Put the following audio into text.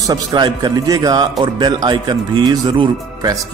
Subscribe कर लीजिएगा और बेल आइकन भी जरूर प्रेस।